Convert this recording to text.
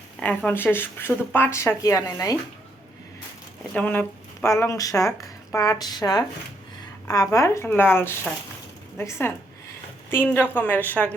এখন সে শুধু পাট শাকই আনে নাই, এটা মনে হয় পালং শাক, পাট শাক, আবার লাল শাক। দেখছেন, তিন রকমের শাক।